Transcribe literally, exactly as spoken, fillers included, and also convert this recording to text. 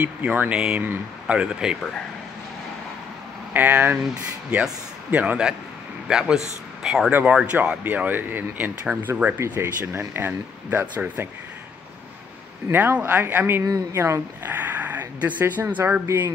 Keep your name out of the paper. And yes, you know, that that was part of our job, you know, in, in terms of reputation and, and that sort of thing. Now, I, I mean, you know, decisions are being